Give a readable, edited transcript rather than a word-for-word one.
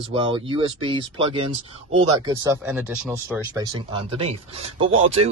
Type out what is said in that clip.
As well, USBs, plugins, all that good stuff, and additional storage spacing underneath. But what I'll do